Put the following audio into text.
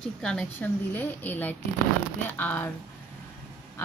ঠিক কানেকশন দিলে এই লাইটটি জ্বলবে। আর।